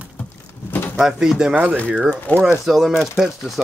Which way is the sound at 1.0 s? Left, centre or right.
Centre.